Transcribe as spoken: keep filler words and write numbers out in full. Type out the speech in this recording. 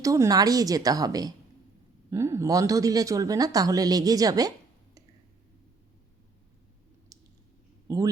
তো নাড়িয়ে যেতে হবে, হুম, বন্ধ দিলে চলবে না, তাহলে লেগে যাবে।